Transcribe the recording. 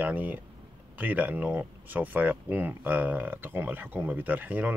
يعني قيل أنه سوف تقوم الحكومة بترحيلهم.